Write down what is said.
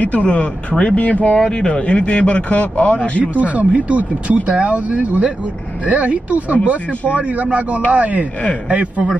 He threw the Caribbean party, the anything but a cup, all that shit was He threw the 2000s. Was that? Yeah, he threw some busting parties. I'm not gonna lie. And yeah. Hey, for the